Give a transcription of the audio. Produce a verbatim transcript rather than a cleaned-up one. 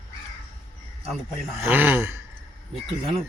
அந்த பையனா? ஆ. நிக்கல் தானே.